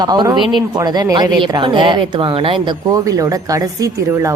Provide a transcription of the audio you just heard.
அவங்க வேண்டின்னு போனதை நிறைவேற்றுறாங்க. நிறைவேற்றுவாங்கன்னா இந்த கோவிலோட கடைசி திருவிழா.